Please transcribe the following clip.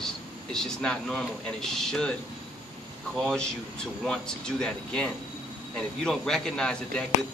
It's just not normal, and it should cause you to want to do that again. And if you don't recognize that that good